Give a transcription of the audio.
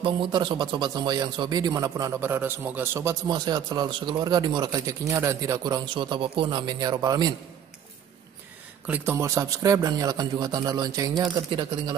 Bang Mutar, sobat-sobat semua yang sobi dimanapun Anda berada, semoga sobat semua sehat selalu sekeluarga, dimurahkan rezekinya dan tidak kurang suatu apapun. Amin ya robbal alamin. Klik tombol subscribe dan nyalakan juga tanda loncengnya agar tidak ketinggalan.